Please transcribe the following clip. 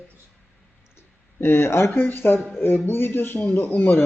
Arkadaşlar, bu video sonunda umarım.